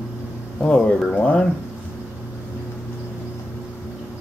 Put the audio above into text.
Hello everyone.